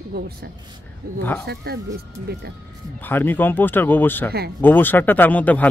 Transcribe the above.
গোবর সার, গোবর সারটা better. Vermi compost আর গোবর সার, হ্যাঁ। গোবর সারটা তার মধ্যে ভালো।